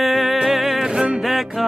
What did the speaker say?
Rindeka.